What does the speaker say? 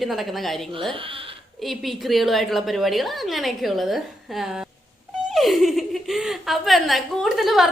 നടക്കുന്ന കാര്യങ്ങൾ, ഈ പീക്രികളുമായിട്ടുള്ള പരിപാടികൾ, അങ്ങനെയൊക്കെ ഉള്ളത്. അപ്പൊ എന്നാ കൂടുതൽ.